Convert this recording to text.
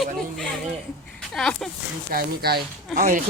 วันนี้มีนี่ มีไก่ มีไก่ เอาเห็น